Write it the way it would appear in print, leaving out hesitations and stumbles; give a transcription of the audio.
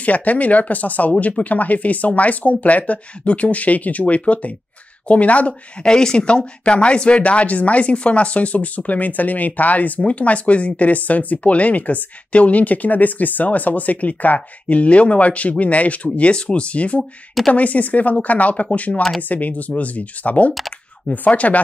É até melhor para sua saúde porque é uma refeição mais completa do que um shake de whey protein. Combinado? É isso então. Para mais verdades, mais informações sobre suplementos alimentares, muito mais coisas interessantes e polêmicas, tem o link aqui na descrição, é só você clicar e ler o meu artigo inédito e exclusivo. E também se inscreva no canal para continuar recebendo os meus vídeos, tá bom? Um forte abraço.